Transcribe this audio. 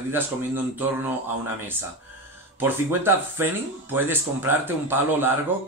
Comiendo en torno a una mesa. Por 50 pfennig puedes comprarte un palo largo.